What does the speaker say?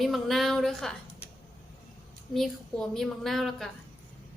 มีมักนาวด้วยค่ะ มีข้าวคั่วมีมักนาวแล้วก็